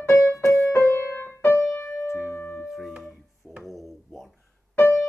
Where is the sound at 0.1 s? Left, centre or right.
Left.